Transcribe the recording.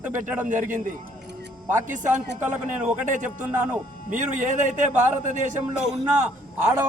పెట్టడం జరిగింది. పాకిస్తాన్ కుక్కలకు నేను ఒకటే చెప్తున్నాను, మీరు ఏదైతే భారతదేశంలో ఉన్న ఆడ